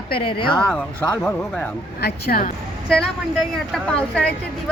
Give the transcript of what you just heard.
पे रह रहे हो? हाँ, साल भर हो गया हमको. अच्छा, चला मंडळी, आता पावसाळ्याचे दिवस.